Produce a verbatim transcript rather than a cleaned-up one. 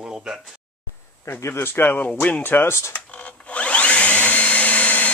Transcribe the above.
A little bit. I'm gonna give this guy a little wind test.